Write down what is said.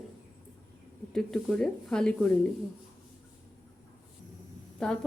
একটু একটু করে ফালি করে নেব। তারপর।